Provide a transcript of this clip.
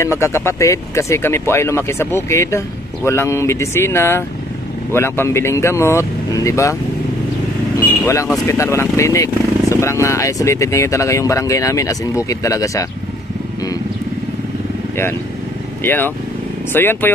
Magkakapatid, kasi kami po ay lumaki sa bukid, walang medisina, walang pambiling gamot, di ba? Walang hospital, walang clinic. Sobrang isolated ngayon talaga yung barangay namin, as in bukid talaga siya. Yan. Yan oh. So yun po.